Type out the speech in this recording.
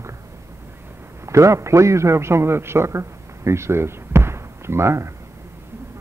Could I please have some of that sucker? He says, it's mine.